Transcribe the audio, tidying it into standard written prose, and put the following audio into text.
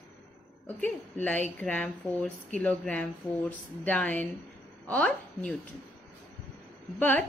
Okay, like gram force, kilogram force, dyne or Newton. But